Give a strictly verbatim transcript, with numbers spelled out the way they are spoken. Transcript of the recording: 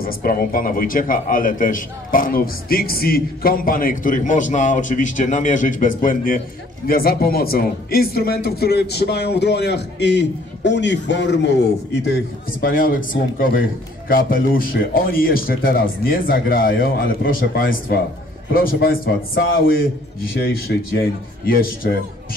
Za sprawą pana Wojciecha, ale też panów z Dixie Company, których można oczywiście namierzyć bezbłędnie za pomocą instrumentów, które trzymają w dłoniach, i uniformów, i tych wspaniałych słomkowych kapeluszy. Oni jeszcze teraz nie zagrają, ale proszę państwa, proszę państwa, cały dzisiejszy dzień jeszcze.